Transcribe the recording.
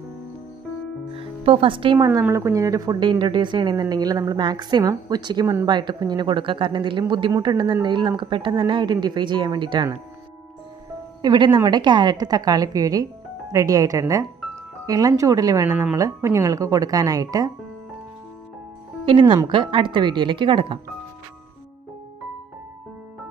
ഇപ്പോൾ ഫസ്റ്റ് ടൈമാണ് നമ്മൾ കുഞ്ഞിനൊരു ഫുഡ് ഇൻട്രൊഡ്യൂസ് ചെയ്യണമെന്നുണ്ടെങ്കിൽ നമ്മൾ മാക്സിമം ഉച്ചയ്ക്ക് മുൻപായിട്ട് കുഞ്ഞിന് കൊടുക്കുക. കാരണം എന്തെങ്കിലും ബുദ്ധിമുട്ടുണ്ടെന്നുണ്ടെങ്കിൽ നമുക്ക് പെട്ടെന്ന് തന്നെ ഐഡൻറ്റിഫൈ ചെയ്യാൻ വേണ്ടിയിട്ടാണ്. ഇവിടെ നമ്മുടെ ക്യാരറ്റ് തക്കാളി പ്യൂരി റെഡി ആയിട്ടുണ്ട്. ഇളം ചൂടിൽ വേണം നമ്മൾ കുഞ്ഞുങ്ങൾക്ക് കൊടുക്കാനായിട്ട്. ഇനി നമുക്ക് അടുത്ത വീഡിയോയിലേക്ക് കടക്കാം.